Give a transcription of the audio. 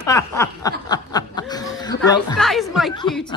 That is my cue to